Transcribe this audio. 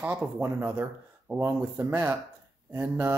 Top of one another along with the mat, and